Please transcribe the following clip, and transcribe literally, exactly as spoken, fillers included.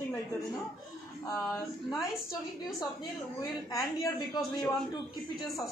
Like that, you know. Uh, nice talking to you, Swapnil. We'll end here because we want to keep it a.